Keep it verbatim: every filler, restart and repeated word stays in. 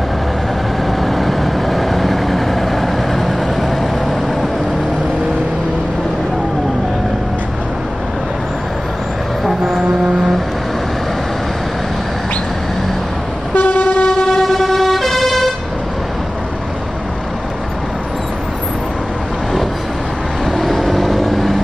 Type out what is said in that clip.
(no speech)